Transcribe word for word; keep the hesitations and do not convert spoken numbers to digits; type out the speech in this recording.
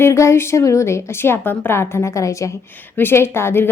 दीर्घायुष्य मिळू दे अशी आपण प्रार्थना करायची आहे. विशेषतः दीर्घ.